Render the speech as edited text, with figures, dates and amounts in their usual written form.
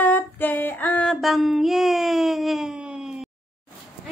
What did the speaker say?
Birthday abang ye.